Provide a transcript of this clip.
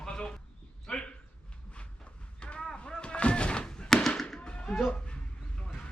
그죠?